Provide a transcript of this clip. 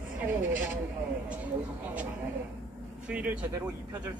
수의를 제대로 입혀줄.